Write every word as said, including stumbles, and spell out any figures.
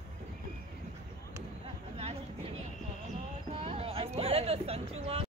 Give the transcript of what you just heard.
Imagine taking a photo though like that. Bro, I stared at the sun too long.